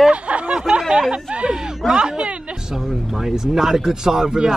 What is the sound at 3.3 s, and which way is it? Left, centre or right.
Speech, centre.